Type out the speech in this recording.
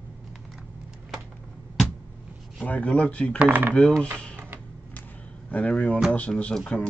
All right, good luck to you, Crazy Bills, and everyone else in this upcoming